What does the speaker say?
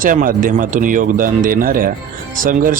माध्यमातून योगदान देणाऱ्या संघर्ष.